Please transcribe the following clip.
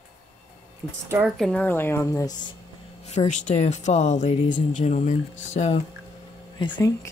It's dark and early on this first day of fall, ladies and gentlemen, so I think